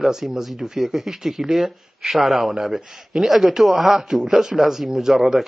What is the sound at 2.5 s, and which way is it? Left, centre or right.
Speech, centre.